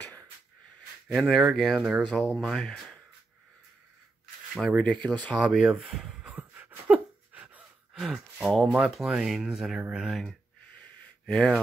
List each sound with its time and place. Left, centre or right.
0.0 s wheeze: left
1.0 s speech: centre
2.0 s speech: centre
4.7 s speech: centre
5.5 s speech: centre
6.3 s a sound: right
7.9 s speech: centre
10.0 s speech: centre
10.8 s a sound: centre